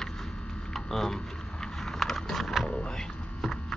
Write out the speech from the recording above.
Got to turn all the way.